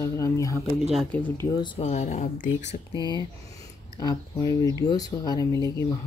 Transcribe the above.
Instagram, यहाँ पे भी जाके वीडियोस वगैरह आप देख सकते हैं, आपको वीडियोस वगैरह मिलेगी वहाँ।